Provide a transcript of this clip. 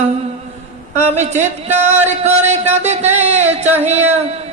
আমি চিৎকার করে কাঁদিতে চাহিয়া।